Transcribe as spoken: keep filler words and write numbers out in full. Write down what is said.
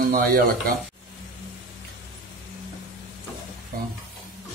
നന്നായി ഇളക്കാം.